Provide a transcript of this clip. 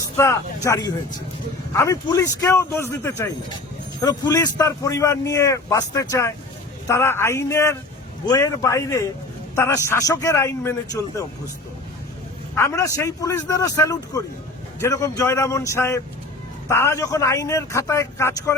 জারি হয়েছে। আমি পুলিশকেও দোষ দিতে চাই না, কারণ পুলিশ তার পরিবার নিয়ে বাঁচতে চায়। তারা আইনের বইয়ের বাইরে তারা শাসকের আইন মেনে চলতে অভ্যস্ত। আমরা সেই পুলিশদেরও স্যালুট করি, যেরকম জয়রামন সাহেব, তারা যখন আইনের খাতায় কাজ করে।